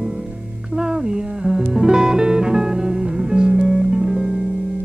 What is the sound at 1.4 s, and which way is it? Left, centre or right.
Music, centre.